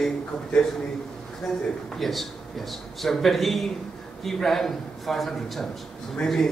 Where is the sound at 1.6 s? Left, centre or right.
Centre.